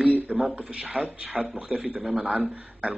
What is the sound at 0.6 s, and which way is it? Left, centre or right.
A man's voice, right.